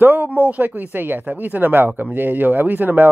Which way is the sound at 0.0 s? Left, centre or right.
Right.